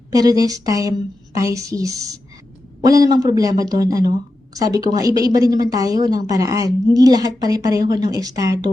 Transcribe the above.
Pero this time, Pisces, wala namang problema doon, ano? Sabi ko nga, iba-iba rin naman tayo ng paraan. Hindi lahat pare-pareho ng estado.